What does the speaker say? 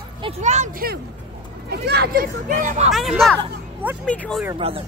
It's round two. It's round two. Get him off. Watch me kill your brother.